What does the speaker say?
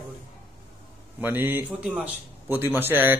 মানে প্রতি মাসে। প্রতি মাসে।